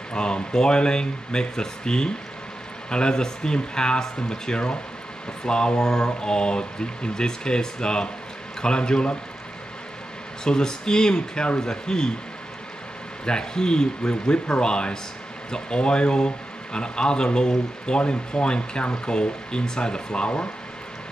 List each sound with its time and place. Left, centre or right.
0.1 s speech: left
10.4 s speech: centre
13.2 s speech: centre